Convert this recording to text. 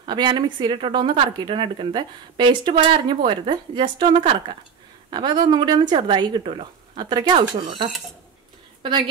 അപ്പോൾ ഞാൻ മിക്സിയിലിട്ടിട്ട് ഒന്ന് കറക്കിയിട്ടാണ് എടുക്കുന്നത്. പേസ്റ്റ് പോലെ അരിഞ്ഞു പോരുത്, ജസ്റ്റ് ഒന്ന് കറക്കുക. അപ്പോൾ അതൊന്നും കൂടി ഒന്ന് ചെറുതായി കിട്ടുമല്ലോ, അത്രയ്ക്ക് ആവശ്യമുള്ളൂ കേട്ടോ. അപ്പോൾ നോക്കി.